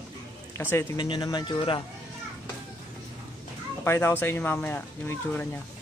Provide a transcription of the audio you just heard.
Kasi tignan nyo naman itsura. Papakita ko sa inyo mamaya yung itsura niya.